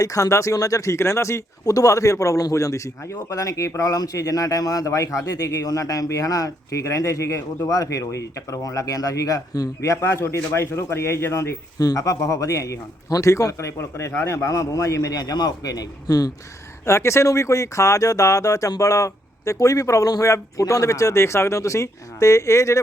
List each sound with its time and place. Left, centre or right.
0.0 s speech: left
11.8 s a man's voice: left
16.8 s speech: left